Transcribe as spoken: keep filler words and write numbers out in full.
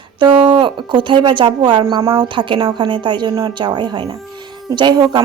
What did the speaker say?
তো কোথায় বা যাবো, আর মামাও থাকে না ওখানে, তাই জন্য আর যাওয়াই হয় না। যাই হোক।